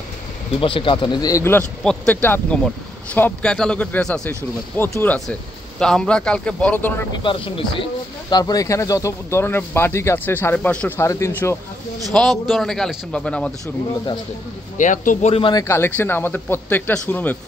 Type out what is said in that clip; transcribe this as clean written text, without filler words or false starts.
দুপাশে কাতান, এই যে এগুলোর প্রত্যেকটা আনকমন, সব ক্যাটালগের ড্রেস আছে এই শোরুমে, প্রচুর আছে। তো আমরা কালকে বড় ধরনের প্রিপারেশন নিছি। তারপরে এখানে যত ধরনের বাটিক আছে 550, 350, সব ধরনের কালেকশন পাবেন আমাদের শোরুমগুলোতে আসলে। এত পরিমাণে কালেকশন আমাদের প্রত্যেকটা শোরুমে।